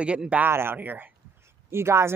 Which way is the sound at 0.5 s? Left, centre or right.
Right.